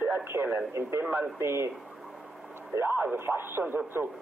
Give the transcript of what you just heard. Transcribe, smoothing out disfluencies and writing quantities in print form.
Erkennen, indem man sie, ja, also fast schon so zu